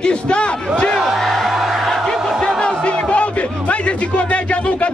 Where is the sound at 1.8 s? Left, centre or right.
Centre.